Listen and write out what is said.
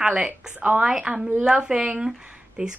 Metallics. I am loving these.